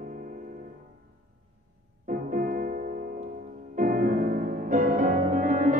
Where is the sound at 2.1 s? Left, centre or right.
Right.